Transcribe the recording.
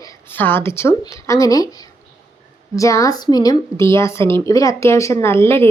സാധിച്ചു. അങ്ങനെ ജാസ്മിനും ദിയാസനയും ഇവർ അത്യാവശ്യം നല്ല